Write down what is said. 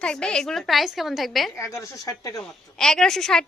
থাকবে। এগুলো প্রাইস কেমন থাকবে? 1160 টাকা মাত্র। 1160।